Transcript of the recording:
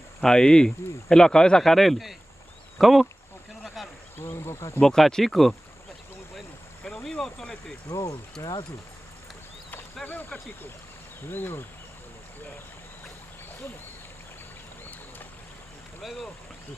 Ahí. Él lo acaba de sacar él. ¿Cómo? ¿Con qué lo sacaron? Con bocachico. Bocachico. Bocachico muy bueno. ¿Pero vivo o tolete? No, pedazo. ¿Usted fue bocachico? Sí, señor. ¿Cómo? Hasta luego.